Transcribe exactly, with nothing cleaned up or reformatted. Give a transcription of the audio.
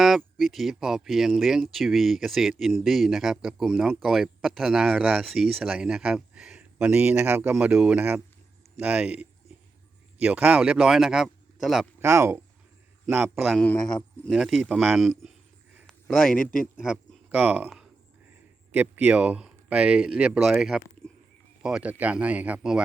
บวิถีพอเพียงเลี้ยงชีวีเกษตรอินดี้นะครับ กับกลุ่มน้องกอยพัฒนาราศีสไลนะครับ วันนี้นะครับก็มาดูนะครับ ได้ เกี่ยวข้าวเรียบร้อยนะครับสำหรับข้าว นาปรังนะครับ เนื้อที่ประมาณ ไร่นิดๆครับ ก็ เก็บเกี่ยวไปเรียบร้อยครับ พ่อจัดการให้ครับเมื่อวาน